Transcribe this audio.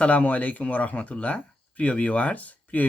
আসসালামু আলাইকুম রহমতুল্লাহ। প্রিয় ভিউয়ার্স, প্রিয়।